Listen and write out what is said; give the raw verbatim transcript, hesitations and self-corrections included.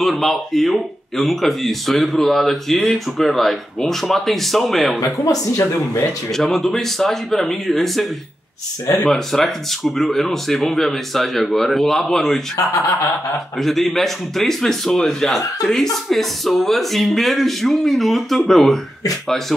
Normal, eu, eu nunca vi isso. Tô indo pro lado aqui, super like. Vamos chamar atenção mesmo. Mas como assim já deu um match, velho? Já mandou mensagem pra mim, eu recebi. Sério? Mano, será que descobriu? Eu não sei, vamos ver a mensagem agora. Olá, boa noite. Eu já dei match com três pessoas já. Três pessoas em menos de um minuto. Meu, ó, se eu